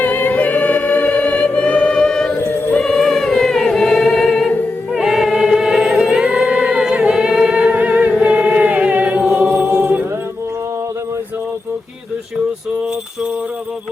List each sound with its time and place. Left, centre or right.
0.0 s choir: left; by 2.3 s centre
2.8 s a capella: centre
4.9 s singing: centre; by 8.1 s right
8.2 s chant: right
9.4 s choir: right
9.6 s music: right